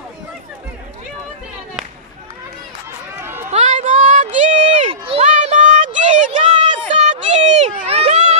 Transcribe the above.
Ajmo, Agi! Ajmo, Agi! Gas, Agi!